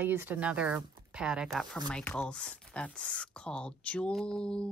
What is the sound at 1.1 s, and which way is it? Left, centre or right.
Speech, right.